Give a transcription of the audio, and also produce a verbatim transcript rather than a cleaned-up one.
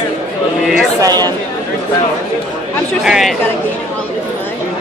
Just saying. I'm sure All right. got a gaming wallet.